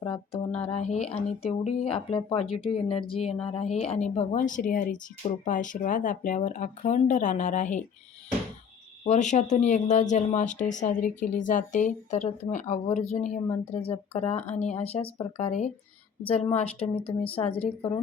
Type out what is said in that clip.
प्राप्त होणार आहे आणि तेवढी आपल्या पॉझिटिव्ह एनर्जी येणार आहे आणि भगवान श्रीहरीची कृपा आशीर्वाद आपल्यावर अखंड राहणार आहे. वर्षातून एकदा जन्माष्टमी साजरी केली जाते, तर तुम्ही आवर्जून हे मंत्र जप करा आणि अशाच प्रकारे जन्माष्टमी तुम्ही साजरी करून.